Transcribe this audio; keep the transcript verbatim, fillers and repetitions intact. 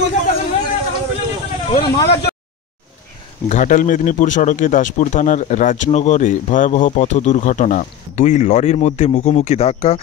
ঘাটাল মেদিনীপুর সড়কে দাসপুর থানার রাজনগরে ভয়াবহ পথ দুর্ঘটনা। দুই লরির মধ্যে মুখোমুখি ধাক্কা।